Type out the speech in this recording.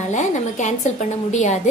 நம்ம கேன்சல் பண்ண முடியாது.